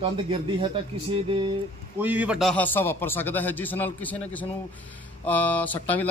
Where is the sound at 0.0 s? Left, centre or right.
Centre.